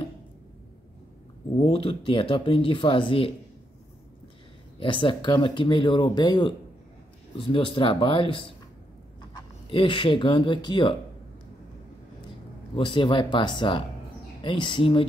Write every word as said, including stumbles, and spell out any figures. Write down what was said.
O outro tento. Aprendi a fazer essa cama que melhorou bem o, os meus trabalhos. E chegando aqui, ó, você vai passar em cima.